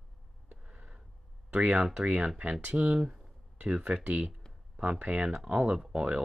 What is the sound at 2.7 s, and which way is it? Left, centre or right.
Speech, centre.